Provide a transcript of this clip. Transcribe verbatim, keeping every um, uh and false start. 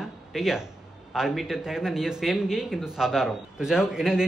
ᱴᱷᱤᱠ ᱜᱮᱭᱟ᱾ ᱟᱨ ᱢᱤᱫᱴᱮᱡ ᱛᱟᱦᱮᱸ ᱠᱟᱱᱟ ᱱᱤᱭᱟᱹ ᱥᱮᱢ ᱜᱮ ᱠᱤᱱᱛᱩ ᱥᱟᱫᱟ ᱨᱚᱝ᱾ ᱛᱚ ᱡᱟᱭᱦᱳᱠ ᱤᱱᱟᱹᱜ ᱫᱤᱱ।